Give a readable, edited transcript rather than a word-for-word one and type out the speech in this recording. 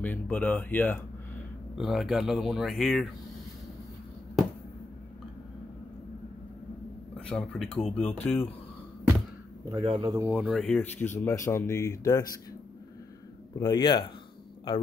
But yeah, then I got another one right here. That's on a pretty cool build too. But I got another one right here. Excuse the mess on the desk. But yeah, I